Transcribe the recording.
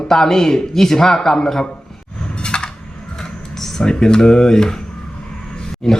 น้ำตาลนี่ 25 กรัมนะครับ ใส่ไปเลย นี่นะ